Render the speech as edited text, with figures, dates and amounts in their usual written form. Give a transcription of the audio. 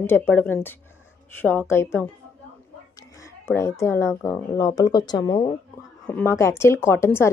చెప్పాడు friends. Shock అయిపోయాం. ఇప్పుడైతే అలాగా లోపలికి వచ్చాము. మాకు యాక్చువల్లీ కాటన్ శారీ.